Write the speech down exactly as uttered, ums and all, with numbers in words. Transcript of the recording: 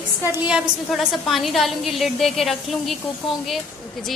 Mix कर लिया। अब इसमें थोड़ा सा पानी डालूंगी, लिड दे के रख लूँगी, कुक होंगे। जी।